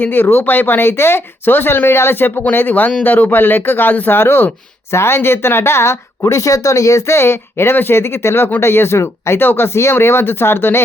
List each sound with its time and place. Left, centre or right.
0.0 s speech: left
9.4 s speech: left